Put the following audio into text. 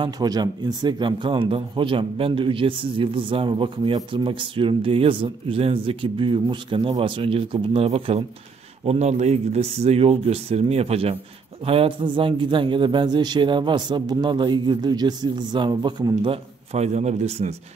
Hocam Instagram kanalından hocam ben de ücretsiz yıldızname bakımı yaptırmak istiyorum diye yazın. Üzerinizdeki büyü, muska ne varsa öncelikle bunlara bakalım. Onlarla ilgili de size yol gösterimi yapacağım. Hayatınızdan giden ya da benzeri şeyler varsa bunlarla ilgili de ücretsiz yıldızname bakımında faydalanabilirsiniz.